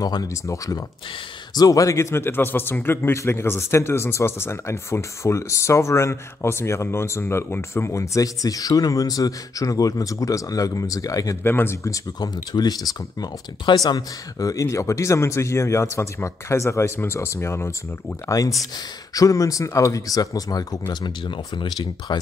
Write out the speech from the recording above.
Noch eine, die ist noch schlimmer. So, weiter geht's mit etwas, was zum Glück milchfleckenresistent ist, und zwar ist das ein 1 Pfund Full Sovereign aus dem Jahre 1965. Schöne Münze, schöne Goldmünze, gut als Anlagemünze geeignet, wenn man sie günstig bekommt. Natürlich, das kommt immer auf den Preis an. Ähnlich auch bei dieser Münze hier im Jahr 20 Mark Kaiserreichsmünze aus dem Jahre 1901. Schöne Münzen, aber wie gesagt, muss man halt gucken, dass man die dann auch für den richtigen Preis